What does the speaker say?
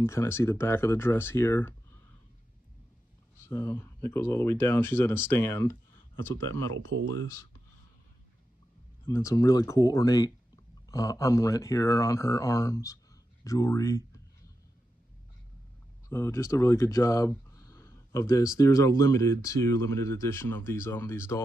You can kind of see the back of the dress here. So it goes all the way down. She's in a stand. That's what that metal pole is. And then some really cool ornate armament here on her arms, jewelry. So just a really good job of this. These are limited edition of these dolls.